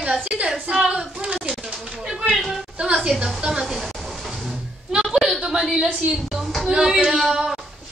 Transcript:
Venga, siéntate, pon asiento, por favor. De acuerdo. Toma asiento, toma asiento. No puedo tomar el asiento. No, pero.